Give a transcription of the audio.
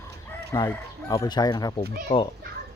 น่าเอาไปใช้นะครับผมก็